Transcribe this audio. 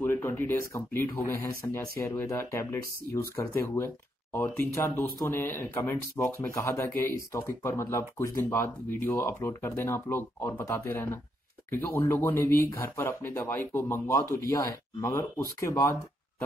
पूरे 20 days complete हो गए हैं सन्यासी आयुर्वेदा टैबलेट्स यूज़ करते हुए। और 3-4 दोस्तों ने कमेंट्स बॉक्स में कहा था कि इस टॉपिक पर मतलब कुछ दिन बाद वीडियो अपलोड कर देना आप लोग और बताते रहना, क्योंकि उन लोगों ने भी घर पर अपने दवाई को मंगवा तो लिया है, मगर उसके बाद।